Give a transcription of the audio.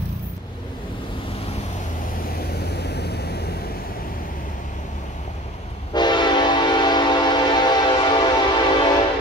(no speech)